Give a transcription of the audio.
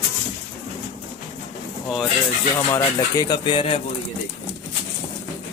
और जो हमारा लके का पेयर है वो ये देखें।